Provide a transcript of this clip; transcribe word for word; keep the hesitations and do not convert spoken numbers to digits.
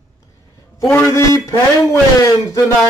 For the Penguins, the nine.